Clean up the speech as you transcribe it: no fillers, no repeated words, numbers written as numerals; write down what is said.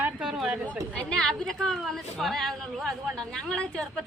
എന്നെ അവരൊക്കെ വന്നിട്ട് കുറെ ആകുന്നുള്ളൂ. അതുകൊണ്ടാണ് ഞങ്ങള് ചെറുപ്പത്തിൽ.